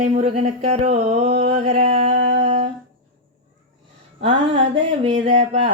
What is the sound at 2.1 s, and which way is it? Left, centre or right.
Music, right.